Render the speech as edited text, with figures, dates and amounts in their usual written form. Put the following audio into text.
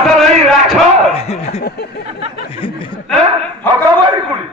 नाही, राक्षस। हका मारी कुणी?